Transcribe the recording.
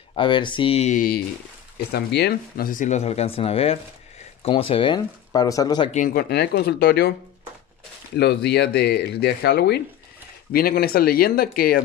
A ver si están bien. No sé si los alcancen a ver cómo se ven. Para usarlos aquí en el consultorio los días del día de Halloween. Viene con esta leyenda que